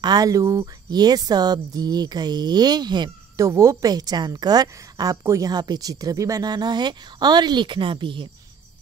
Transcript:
आलू, ये सब दिए गए हैं। तो वो पहचान कर आपको यहाँ पे चित्र भी बनाना है और लिखना भी है।